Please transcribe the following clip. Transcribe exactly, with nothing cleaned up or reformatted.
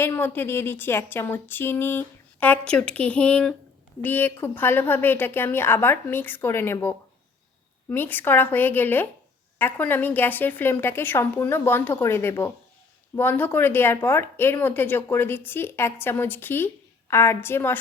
এর মধ্যে দিয়ে দিচ্ছি এক চামচ চিনি, এক চুটকি হিং দিয়ে খুব ভালোভাবে এটাকে আমি আবার মিক্স করে নেব। মিক্স করা হয়ে গেলে এখন আমি গ্যাসের ফ্লেমটাকে সম্পূর্ণ বন্ধ করে দেব। বন্ধ করে দেওয়ার পর এর মধ্যে যোগ করে দিচ্ছি এক চামচ ঘি আর যে মশলা।